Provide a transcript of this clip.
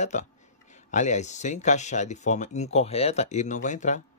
Aliás, se eu encaixar de forma incorreta, ele não vai entrar.